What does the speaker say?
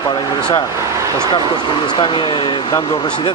Para ingresar os cartos que lle están dando os residentes.